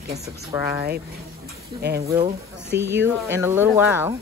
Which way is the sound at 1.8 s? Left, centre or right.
Right.